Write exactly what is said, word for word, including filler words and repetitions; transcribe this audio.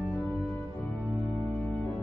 (no speech)